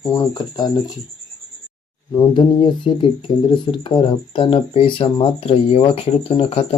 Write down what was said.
પૂર્ણ કરતા નથી. નોંધનીય છે કે કેન્દ્ર સરકાર હપ્તાના પૈસા માત્ર એવા ખેડૂતોના ખાતામાં.